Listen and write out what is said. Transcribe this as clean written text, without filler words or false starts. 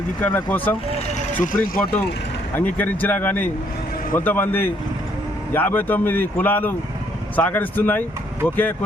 వర్గీకరణ కోసం సుప్రీంకోర్టు అంగీకరించినా కానీ కొంతమంది 59 కులాలు సహకరిస్తున్నాయి. ఒకే.